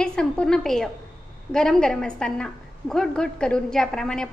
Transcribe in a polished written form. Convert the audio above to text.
हे संपूर्ण पेय गरम गरम असताना घोट घोट करून ज्याप्रमाणे आपण